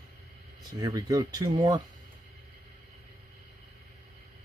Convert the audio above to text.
So here we go, two more.